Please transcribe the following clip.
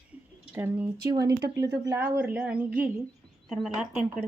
त्यांनी चिवानी तपलं तपलं आवरलं आणि गेली. तर मला आत्यांकडे.